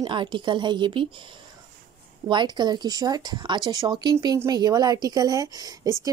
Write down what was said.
Article है ये भी, वाइट कलर की शर्ट। अच्छा, शॉकिंग पिंक में ये वाला आर्टिकल है, इसके।